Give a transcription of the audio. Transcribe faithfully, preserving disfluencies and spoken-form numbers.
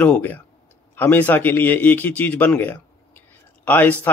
हो गया, हमेशा के लिए एक ही चीज बन गया। अस्थायी।